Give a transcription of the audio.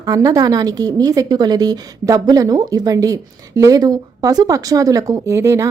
అన్నదానానికి మీ శక్తి కొలది డబ్బులను ఇవ్వండి. లేదు పశుపక్షాదులకు ఏదైనా